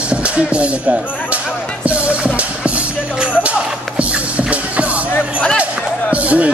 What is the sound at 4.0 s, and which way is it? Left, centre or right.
Music, right.